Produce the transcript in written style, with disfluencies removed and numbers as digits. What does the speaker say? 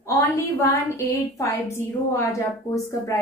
Only 1850 आज आपको इसका प्राइस।